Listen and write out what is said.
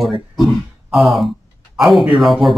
Morning. I won't be around for it,